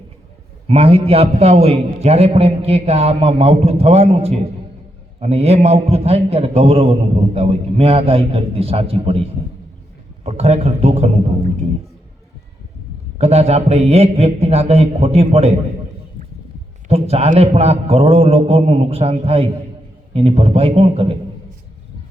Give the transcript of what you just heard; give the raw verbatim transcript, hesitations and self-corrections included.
માહિતી આપતા હોય, જ્યારે પણ એમ કહે કે આમાં માવઠું થવાનું છે અને એ માવઠું થાય ને ત્યારે ગૌરવ અનુભવતા હોય કે મેં આગાહી કરી હતી, સાચી પડી છે. પણ ખરેખર દુઃખ અનુભવવું જોઈએ. કદાચ આપણે એક વ્યક્તિની આગાહી ખોટી પડે તો ચાલે, પણ આ કરોડો લોકોનું નુકસાન થાય એની ભરપાઈ કોણ કરે?